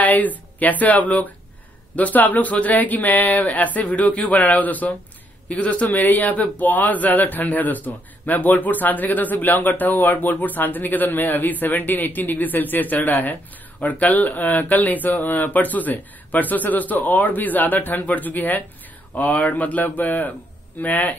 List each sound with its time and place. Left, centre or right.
0.0 s a man's voice: left